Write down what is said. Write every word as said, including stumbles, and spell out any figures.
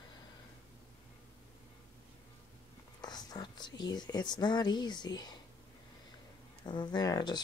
It's not easy. It's not easy. And then there, I just